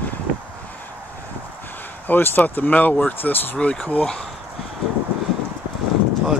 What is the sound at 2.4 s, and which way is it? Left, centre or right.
Speech, left.